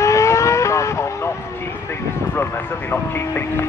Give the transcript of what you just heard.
Formula One cars are not cheap things to run. They're certainly not cheap things to